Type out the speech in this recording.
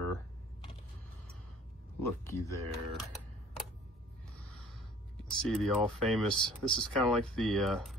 Looky there. You can see the all famous, this is kind of like the